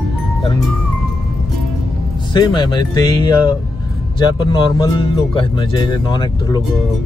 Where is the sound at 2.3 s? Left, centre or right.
Centre.